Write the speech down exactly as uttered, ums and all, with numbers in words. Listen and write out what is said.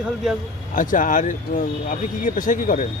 দিয়ে আসবো। আচ্ছা, আর উম, আপনি কি কি পেশায় কি করেন?